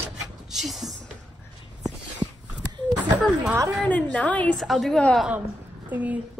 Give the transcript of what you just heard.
Jesus. Super modern and nice. I'll do a thingy.